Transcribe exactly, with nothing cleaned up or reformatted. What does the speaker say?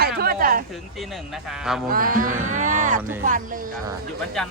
โทษจ้ะ ถึงตีหนึ่งนะครับ ห้าโมงถึงตีหนึ่งอ๋อนี่ ทุกวันเลย ใช่ หยุดวันจันทร์